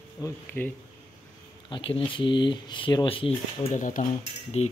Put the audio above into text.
Oke, akhirnya si Rossi udah datang di.